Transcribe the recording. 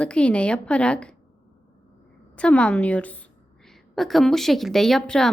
Sık iğne yaparak tamamlıyoruz. Bakın bu şekilde yaprağımız.